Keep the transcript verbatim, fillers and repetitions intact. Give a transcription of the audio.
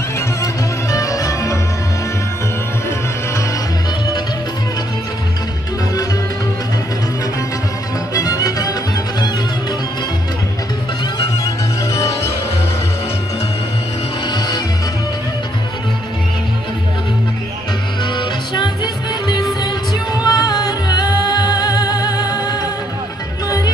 Și-am zis verde sălcioară.